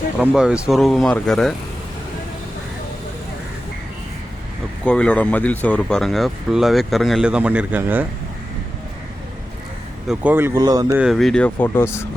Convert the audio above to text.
ரொம்ப விஸ்வரூபமாக இருக்கார். கோவிலோட மதில் சுவர் பாருங்கள், ஃபுல்லாகவே கருங்கல்லே தான் பண்ணியிருக்காங்க. இந்த கோவிலுக்குள்ளே வந்து வீடியோ ஃபோட்டோஸ்.